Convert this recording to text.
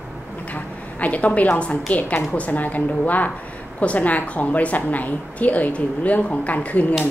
นะคะอาจจะต้องไปลองสังเกตการโฆษณากันดูว่าโฆษณาของบริษัทไหนที่เอ่ยถึงเรื่องของการคืนเงิน